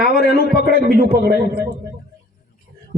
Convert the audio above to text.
Tower એનું પકડે કે બીજું પકડે?